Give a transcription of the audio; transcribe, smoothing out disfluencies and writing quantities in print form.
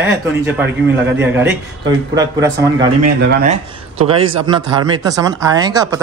है तो नीचे पार्किंग में लगा दिया गाड़ी, तो पूरा पूरा सामान गाड़ी में लगाना है। तो गाइज अपना थार में इतना सामान आएगा पता।